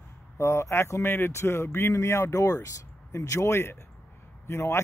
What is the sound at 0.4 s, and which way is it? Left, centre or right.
Speech, left.